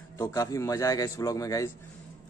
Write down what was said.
तो काफ़ी मज़ा आएगा इस व्लॉग में गाइज।